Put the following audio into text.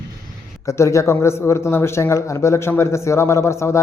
കത്തോലിക്ക കോൺഗ്രസ് ഉയർത്തുന്ന വിഷയങ്ങൾ 50 ലക്ഷം വരുന്ന സീറോ മലബാർ സമുദായ.